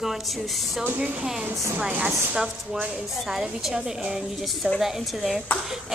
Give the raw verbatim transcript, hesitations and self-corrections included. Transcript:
Going to sew your hands, like I stuffed one inside of each other, and you just sew that into there.